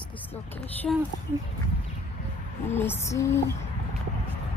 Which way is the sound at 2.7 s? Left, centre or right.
Centre.